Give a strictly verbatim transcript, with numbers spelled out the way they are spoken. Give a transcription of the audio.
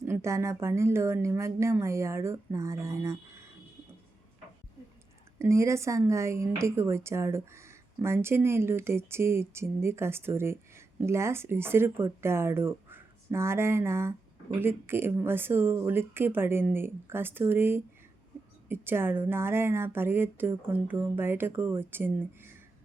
తన పనిలో నిమగ్నమయ్యాడు నారాయణ. నీరసంగా ఇంటికి వచ్చాడు. మంచినీళ్ళు తెచ్చి ఇచ్చింది కస్తూరి. గ్లాసు విసిరికొట్టాడు నారాయణ. వసు ఉలిక్కిపడింది. కస్తూరి ఇచ్చాడు నారాయణ. పరుగెత్తుకుంటూ బయటకు వచ్చింది.